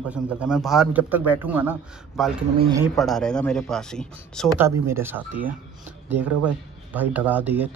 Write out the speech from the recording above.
पसंद करता है। मैं बाहर जब तक बैठूंगा ना बालकनी में, यहीं पड़ा रहेगा मेरे पास ही, सोता भी मेरे साथ ही है। देख रहे हो भाई, भाई डरा दिए।